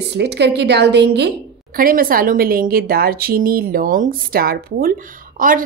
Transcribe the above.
Slit करके डाल देंगे। खड़े मसालों में लेंगे दालचीनी, लौंग, स्टार फूल और